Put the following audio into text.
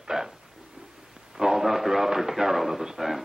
Stand. Call Dr. Alfred Carroll to the stand.